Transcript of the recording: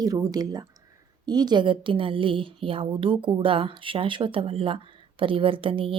ಇರುವುದಿಲ್ಲ. ಈ ಜಗತ್ತಿನಲ್ಲಿ ಯಾವುದೂ ಕೂಡ ಶಾಶ್ವತವಲ್ಲ, ಪರಿವರ್ತನೆಯೇ.